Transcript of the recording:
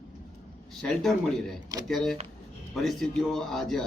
Shelter મળી રહે. અત્યારે પરિસ્થિતિઓ આજે.